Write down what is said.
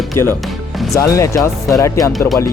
केलं. जालन्याच्या सराटी आंतरवाली.